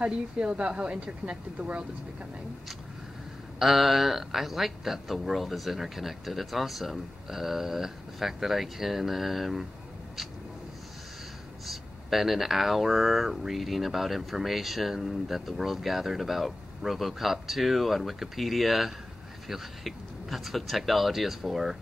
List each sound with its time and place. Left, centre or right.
0.0 s speech: centre
3.5 s speech: centre
11.6 s speech: centre